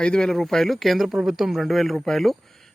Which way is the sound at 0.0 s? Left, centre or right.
Centre.